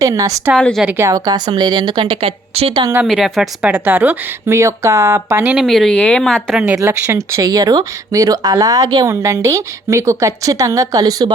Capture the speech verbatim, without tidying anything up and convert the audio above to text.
నష్టాలు జరిగే అవకాశం లేదు. ఎందుకంటే ఖచ్చితంగా మీరు ఎఫర్ట్స్ పెడతారు. మీ యొక్క పనిని మీరు ఏ మాత్రం నిర్లక్ష్యం చెయ్యరు. మీరు అలాగే ఉండండి, మీకు ఖచ్చితంగా కలుసు.